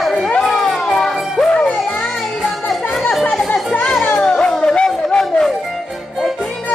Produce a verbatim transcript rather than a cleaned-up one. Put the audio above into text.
Ay, ay, ¿dónde están los cerveceros? ¿Dónde, dónde, dónde?